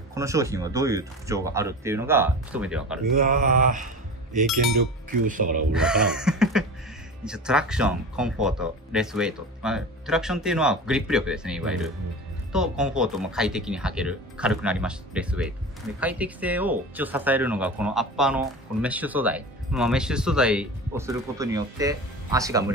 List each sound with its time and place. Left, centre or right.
0.1 s speech: centre
3.0 s mantra: right
5.2 s mantra: right
5.7 s speech: centre